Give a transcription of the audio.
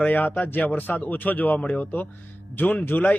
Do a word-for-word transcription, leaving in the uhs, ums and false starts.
રહ્યા હતા, જ્યાં વરસાદ ઓછો જોવા મળ્યો હતો. જૂન, જુલાઈ.